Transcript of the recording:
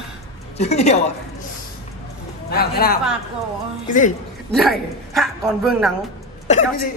Chứ nhiều à? Nào, thế nào? Phạt rồi. Cái gì? Nhảy hạ còn vương nắng. Cái gì?